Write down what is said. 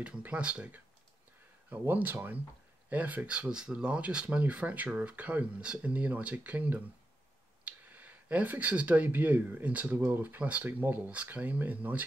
From plastic. At one time, Airfix was the largest manufacturer of combs in the United Kingdom. Airfix's debut into the world of plastic models came in